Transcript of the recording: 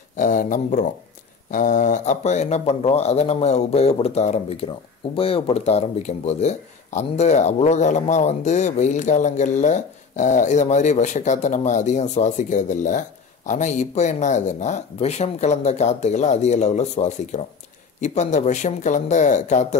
நம்புகிறோம். அப்போ என்ன பண்ணுறோம், அதை நம்ம உபயோகப்படுத்த ஆரம்பிக்கிறோம். உபயோகப்படுத்த ஆரம்பிக்கும் போது அந்த அவ்வளோ காலமாக வந்து வெயில் காலங்களில் இதை மாதிரி விஷக்காற்றை நம்ம அதிகம் சுவாசிக்கிறது இல்லை. ஆனால் இப்போ என்ன ஆகுதுன்னா, விஷம் கலந்த காற்றுகளை அதிக அளவில் சுவாசிக்கிறோம். இப்போ அந்த விஷம் கலந்த காற்றை